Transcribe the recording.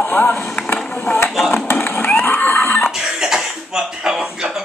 Fuck. Fuck, that one got.